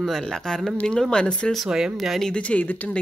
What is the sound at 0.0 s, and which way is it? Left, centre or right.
Speech, centre.